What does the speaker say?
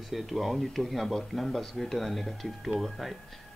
Set, we are only talking about numbers greater than negative 2 over 5.